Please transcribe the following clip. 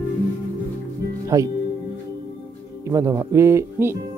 はい。今のは上に。